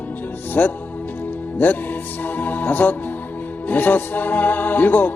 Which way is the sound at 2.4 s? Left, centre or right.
Left.